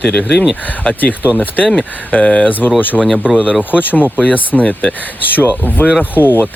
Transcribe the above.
Гривні. А ті, хто не в темі з вирощування бройлерів, хочемо пояснити, що вираховувати.